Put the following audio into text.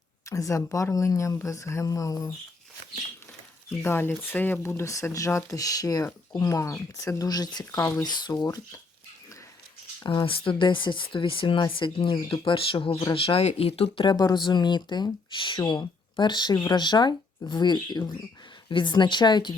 Забарвлення без ГМО. Далі, це я буду саджати ще кума. Це дуже цікавий сорт. 110-118 днів до першого врожаю. І тут треба розуміти, що перший врожай відзначають.